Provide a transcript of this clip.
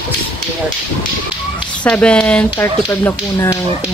7:35 na po ng